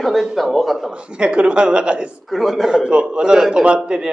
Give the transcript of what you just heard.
寝てたの分かったもん。いや、車の中です。車の中でね。そう、わざわざ止まってね。